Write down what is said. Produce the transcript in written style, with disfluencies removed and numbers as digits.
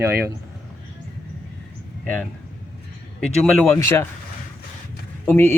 Ayun. Yan. Medyo maluwag siya.